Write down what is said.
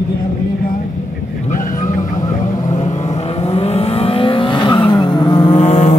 R5.